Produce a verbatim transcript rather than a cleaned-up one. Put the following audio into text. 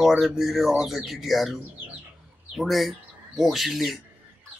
गरेर बिग्रेको अझ केटीहरू कुनै बोक्सीले।